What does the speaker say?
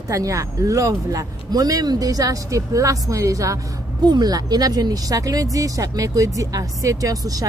Tania Love la. Mwen menm m deja achte plas mwen deja pou m la. E n ap jwenn li chak lendi, chak mèkredi a 7 è sou.